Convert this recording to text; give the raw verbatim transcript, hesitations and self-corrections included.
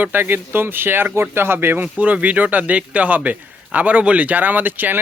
ভিডিওটা কিন্তু শেয়ার করতে হবে এবং পুরো ভিডিওটা দেখতে হবে। আবারও বলি, যারা আমাদের চ্যানেল।